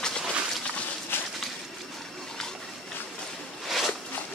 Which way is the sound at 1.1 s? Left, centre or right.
Left.